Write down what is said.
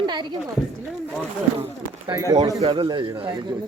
ഫോറസ്റ്റുകാരല്ലേ ചെയ്യണേ?